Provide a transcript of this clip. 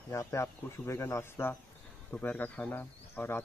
यहाँ पे आपको सुबह का नाश्ता, दोपहर का खाना और रात।